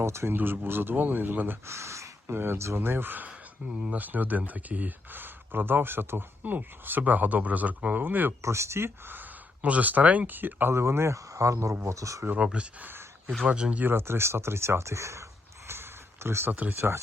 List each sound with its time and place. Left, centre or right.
0.0 s speech: right
0.3 s speech: right
1.6 s gasp: right
2.4 s speech: right
8.4 s speech: right
12.6 s speech: centre
13.8 s speech: right
16.2 s speech: right
16.5 s speech: right